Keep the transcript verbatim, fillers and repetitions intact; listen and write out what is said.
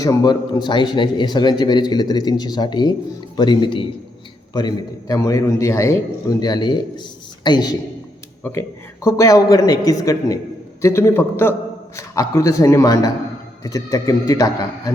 शंभर, ऐंशी, ऐंशी हे सगळ्यांची बेरीज केली तरी तीनशे साठ ही परिमिती येईल, परिमिती. त्यामुळे रुंदी आहे, रुंदी आली ऐंशी. ओके, खूप काही अवघड नाही, किचकट नाही. ते तुम्ही फक्त आकृती मांडा, त्याच्यात त्या किमती टाका आणि.